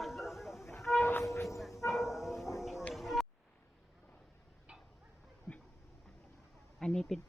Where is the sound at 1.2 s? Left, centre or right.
Left.